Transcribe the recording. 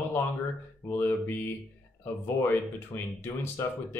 No longer will there be a void between doing stuff with